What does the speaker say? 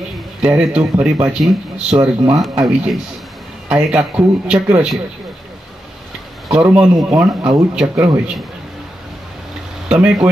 ત્યારે તું ફરી પાછી સ્વર્ગમાં આવી જઈશ. આ એક આખું ચક્ર છે. કર્મનું પણ આવું જ ચક્ર હોય છે. તમે કોઈ